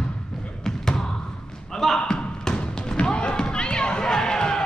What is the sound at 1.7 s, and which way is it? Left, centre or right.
Speech, centre.